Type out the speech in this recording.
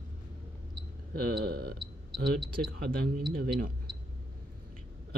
Hertz එක හදන් ඉන්න වෙනවා.